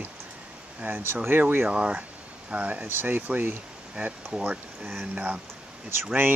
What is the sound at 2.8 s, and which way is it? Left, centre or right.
Speech, right.